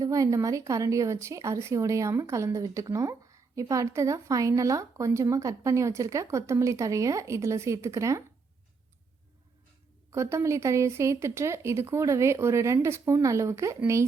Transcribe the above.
இதுவாக இந்த மாதிரி கரண்டியை வச்சு அரிசி உடையாமல் கலந்து விட்டுக்கணும். இப்போ அடுத்ததாக ஃபைனலாக கொஞ்சமாக கட் பண்ணி வச்சுருக்க கொத்தமல்லி தழையை இதில் சேர்த்துக்கிறேன். கொத்தமல்லி தழையை சேர்த்துட்டு இது கூடவே ஒரு 2 ஸ்பூன் அளவுக்கு நெய்.